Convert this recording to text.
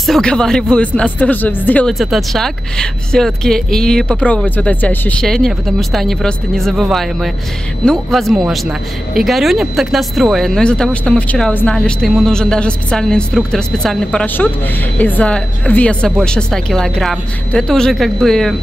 Уговаривалась нас тоже сделать этот шаг все-таки и попробовать вот эти ощущения, потому что они просто незабываемые. Ну, возможно. Игорюня так настроен, но из-за того, что мы вчера узнали, что ему нужен даже специальный инструктор, специальный парашют из-за веса больше 100 килограмм, то это уже как бы